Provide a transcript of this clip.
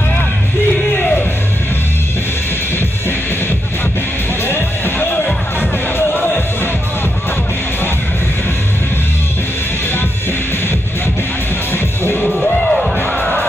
第六。